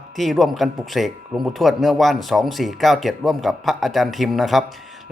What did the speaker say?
ที่ร่วมกันปลุกเสกหลวงปู่ทวดเนื้อว่าน 2497 ร่วมกับพระอาจารย์ทิมนะครับ